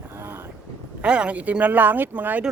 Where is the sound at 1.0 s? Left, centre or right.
Centre.